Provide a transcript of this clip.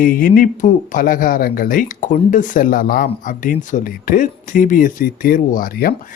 இனிப்பு பலகாரங்களை கொண்டு செல்லலாம் அப்படின்னு சொல்லிட்டு சிபிஎஸ்இ தேர்வு வாரியம்.